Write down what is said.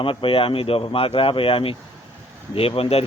సమర్పయామి. ధూపమాగ్రాపయామి. దీపం.